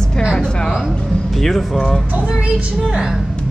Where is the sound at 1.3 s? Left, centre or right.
Centre.